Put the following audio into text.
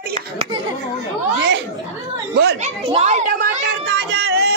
ये बोल, लाल टमाटर ताजा है।